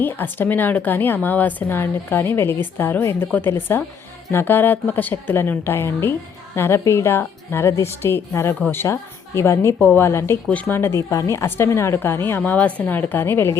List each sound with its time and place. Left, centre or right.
0.0 s a woman's voice: left
11.1 s a woman's voice: left
11.9 s a woman's voice: left
12.5 s a woman's voice: left